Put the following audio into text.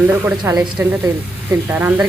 అందరూ కూడా చాలా ఇష్టంగా తింటారు. అందరికీ.